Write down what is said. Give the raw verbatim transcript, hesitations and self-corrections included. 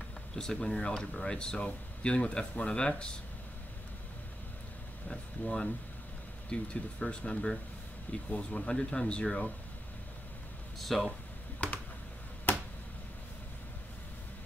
Just like linear algebra, right? So dealing with f one of x, f one due to the first member equals one hundred times zero. So